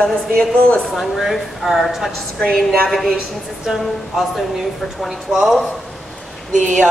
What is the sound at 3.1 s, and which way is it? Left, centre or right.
Speech, centre.